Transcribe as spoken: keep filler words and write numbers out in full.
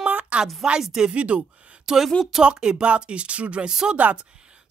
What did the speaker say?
Advised Davido to even talk about his children so that.